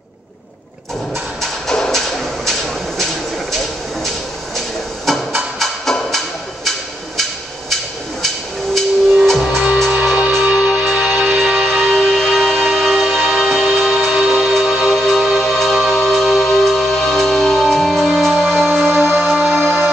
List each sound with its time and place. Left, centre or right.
1.4 s a sound: centre
8.7 s music: centre
9.4 s music: centre
10.3 s music: right
11.2 s music: centre